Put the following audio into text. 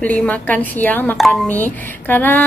Beli makan siang, makan mie, karena